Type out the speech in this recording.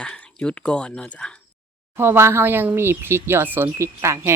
หยุดก่อนเนาะจ้ะ เพราะว่าเฮายังมีพริกยอดสน พริกตากแห้ง